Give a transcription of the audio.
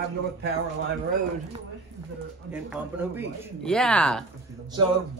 North Powerline Road in Pompano Beach. Yeah. So.